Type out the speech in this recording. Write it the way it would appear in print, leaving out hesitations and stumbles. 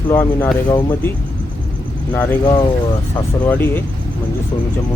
आम्ही नारेगावमध्ये. नारेगाव सासरवाडी आहे, म्हणजे सोनूच्या.